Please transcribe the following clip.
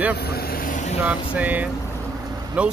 Different. You know what I'm saying? No.